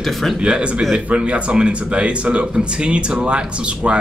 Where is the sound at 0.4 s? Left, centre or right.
Centre.